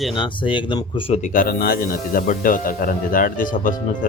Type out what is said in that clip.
आहे ना सई एकदम खुश होती, कारण आज आहे ना तिचा बड्डे होता. कारण तिचा 8 दिवसापासूनच.